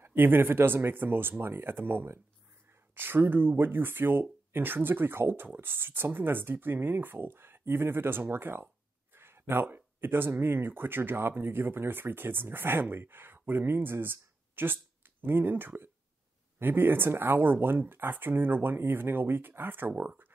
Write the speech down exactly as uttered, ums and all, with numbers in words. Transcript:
even if it doesn't make the most money at the moment. True to what you feel intrinsically called towards, something that's deeply meaningful, even if it doesn't work out. Now, it doesn't mean you quit your job and you give up on your three kids and your family. What it means is just lean into it. Maybe it's an hour one afternoon or one evening a week after work.